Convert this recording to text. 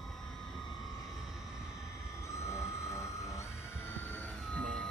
まあ。